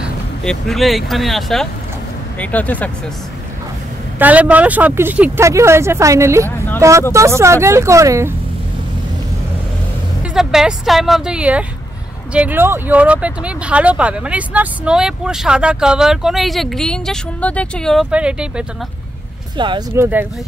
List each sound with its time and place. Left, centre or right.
0.0 s speech: centre
4.2 s speech: centre
10.3 s speech: centre
19.5 s speech: right
19.9 s speech: centre